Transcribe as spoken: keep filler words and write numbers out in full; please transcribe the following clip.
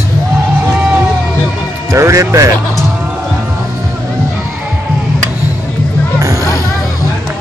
Third at bat.